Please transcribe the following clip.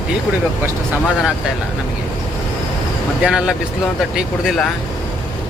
Tea ಕುಡಿಬೇಕು first, ಸಮಾಧಾನ ಆಗ್ತಾ ಇಲ್ಲ ನಮಗೆ. ಮಧ್ಯಾಹ್ನ ಎಲ್ಲ ಬಿಸಿಲು ಅಂತ ಟೀ ಕುಡ್ದಿಲ್ಲ.